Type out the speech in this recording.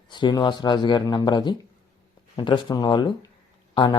శ్రీనివాసరాజు గారి నెంబర్ అది. ఇంట్రెస్ట్ ఉన్న వాళ్ళు ఆ